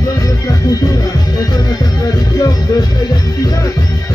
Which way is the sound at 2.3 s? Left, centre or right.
Left.